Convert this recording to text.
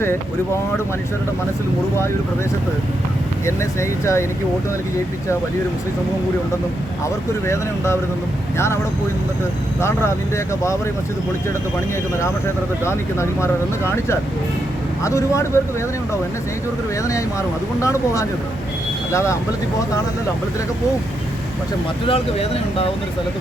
ഒരുപാട് മനുഷ്യരുടെ മനസ്സിൽ മുറിവായ ഒരു പ്രദേശത്ത് എന്നെ സ്നേഹിച്ച, എനിക്ക് വോട്ട് നൽകി ജയിപ്പിച്ച വലിയൊരു മുസ്ലിം സമൂഹം കൂടി ഉണ്ടെന്നും അവർക്കൊരു വേദന ഉണ്ടാവരുതെന്നും ഞാൻ അവിടെ പോയി നിന്നിട്ട് താണ്ടാ നിന്റെയൊക്കെ ബാബറി മസ്ജിദ് പൊളിച്ചെടുത്ത് പണിഞ്ഞേക്കുന്ന രാമക്ഷേത്രത്തിൽ ദാനിക്കുന്ന അഖിൽമാരാർ എന്ന് കാണിച്ചാൽ അതൊരുപാട് പേർക്ക് വേദനയുണ്ടാവും. എന്നെ സ്നേഹിച്ചവർക്കൊരു വേദനയായി മാറും. അതുകൊണ്ടാണ് പോകാഞ്ഞത്. അല്ലാതെ അമ്പലത്തിൽ പോകാത്ത ആളല്ലല്ലോ, അമ്പലത്തിലൊക്കെ പോകും. പക്ഷെ മറ്റൊരാൾക്ക് വേദന ഉണ്ടാവുന്നൊരു സ്ഥലത്ത്.